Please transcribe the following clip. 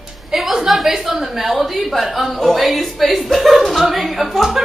It was not based on the melody, but on the way you spaced the humming apart.